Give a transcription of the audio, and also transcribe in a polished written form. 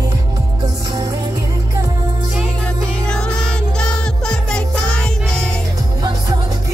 이건 사랑일까? 내가 필요한 건 perfect timing.